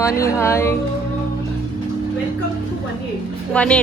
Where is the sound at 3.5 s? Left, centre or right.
Centre.